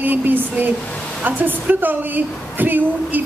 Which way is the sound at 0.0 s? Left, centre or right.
Right.